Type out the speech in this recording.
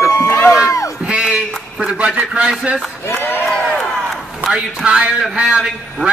The poor pay for the budget crisis? Are you tired of having